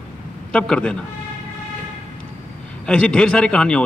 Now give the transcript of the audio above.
तब कर देना। ऐसी ढेर सारी कहानियाँ।